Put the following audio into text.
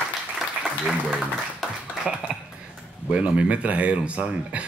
Bien bueno. Bueno, a mí me trajeron, ¿saben?